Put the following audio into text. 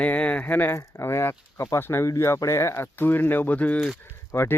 હે ને હવે આ કપાસના વિડીયો આપણે આ તુર ને એવું બધું વાઢી.